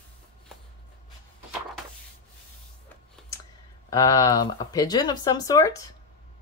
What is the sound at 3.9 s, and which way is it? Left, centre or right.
Speech, centre.